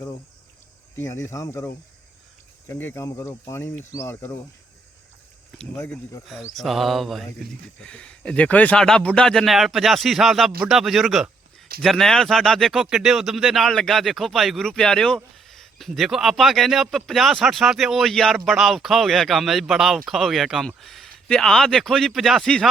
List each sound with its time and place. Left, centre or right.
1.0 s speech: left
2.6 s speech: left
3.2 s speech: left
6.5 s speech: centre
7.8 s speech: centre
8.8 s speech: centre
9.5 s speech: centre
14.7 s speech: centre
20.8 s a sound: centre
21.2 s speech: centre